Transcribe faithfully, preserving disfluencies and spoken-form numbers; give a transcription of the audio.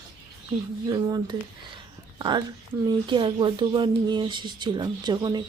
এর মধ্যে। আর মেয়েকে একবার দুবার নিয়ে এসেছিলাম যখন।